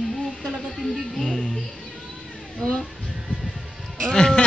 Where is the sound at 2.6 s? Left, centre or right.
Left.